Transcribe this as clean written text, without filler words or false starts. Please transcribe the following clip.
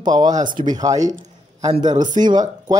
Power has to be high and the receiver quite